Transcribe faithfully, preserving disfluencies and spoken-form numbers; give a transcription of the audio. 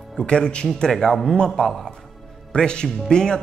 Eu quero te entregar uma palavra. Preste bem atenção.